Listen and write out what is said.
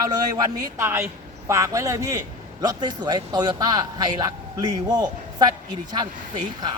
เลยวันนี้ตายฝากไว้เลยพี่ รถสวยๆ Toyota Hilux Revo Z Edition สีขาว